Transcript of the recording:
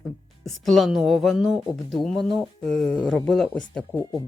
сплановано, обдумано робила ось таку.